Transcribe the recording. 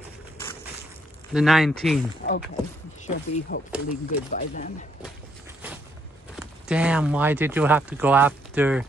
The 19th. Okay, she'll be hopefully good by then. Damn, why did you have to go after?